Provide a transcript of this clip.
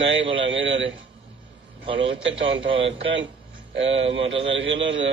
Naibul Amirore. Hono boitte thon thon ekkán motorsaikelor.